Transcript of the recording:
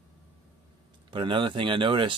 But another thing I noticed